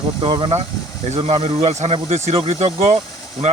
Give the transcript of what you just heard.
করতে হবে না। এই জন্য আমি রুরাল সানের প্রতি চিরকৃতজ্ঞ।